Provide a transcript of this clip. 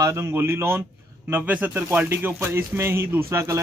Rangoli lawn 90-70 quality के ऊपर, इसमें ही दूसरा कलर।